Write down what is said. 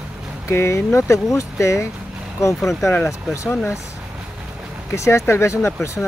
Que no te guste confrontar a las personas, que seas tal vez una persona